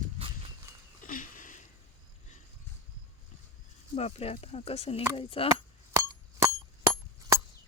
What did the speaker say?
बापरे, आता कसं निघायचं?